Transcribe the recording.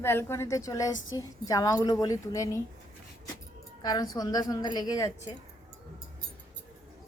ব্যালকনিতে চলে এসেছি, জামাগুলো বলি তুলে নিই, কারণ সন্ধ্যা সন্ধ্যা লেগে যাচ্ছে।